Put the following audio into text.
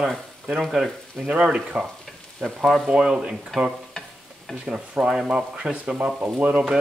They don't gotta, I mean, they're already cooked. They're parboiled and cooked. I'm just gonna fry them up, crisp them up a little bit.